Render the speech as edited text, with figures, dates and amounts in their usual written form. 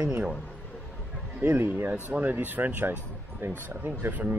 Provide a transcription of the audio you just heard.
One. Illy, yeah, it's one of these franchise things. I think they're from